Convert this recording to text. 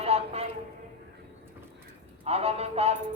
রাখবেন, আগামীকাল।